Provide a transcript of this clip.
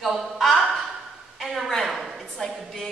Go up and around. It's like a big